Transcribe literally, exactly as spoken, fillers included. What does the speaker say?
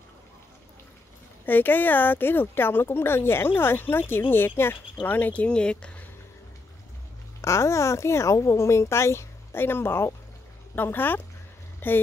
Thì cái uh, kỹ thuật trồng nó cũng đơn giản thôi, nó chịu nhiệt nha, loại này chịu nhiệt. Ở uh, khí hậu vùng miền Tây, Tây Nam Bộ, Đồng Tháp. Thì